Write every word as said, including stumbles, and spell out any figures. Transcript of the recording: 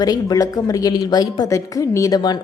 விளக்கமறியலில் வைப்பதற்கு நீதவான்.